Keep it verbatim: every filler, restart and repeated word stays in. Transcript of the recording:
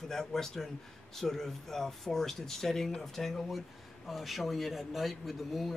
For that western sort of uh, forested setting of Tanglewood, uh, showing it at night with the moon.